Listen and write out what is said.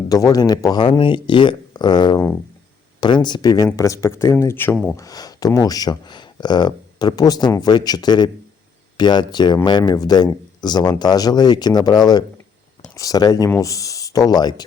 Доволі непоганий і, в принципі, він перспективний. Чому? Тому що, припустимо, ви 4-5 мемів в день завантажили, які набрали в середньому 100 лайків.